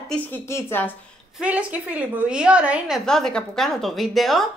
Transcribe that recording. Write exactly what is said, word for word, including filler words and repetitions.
Της Κικίτσας. Φίλες και φίλοι μου, η ώρα είναι δώδεκα που κάνω το βίντεο.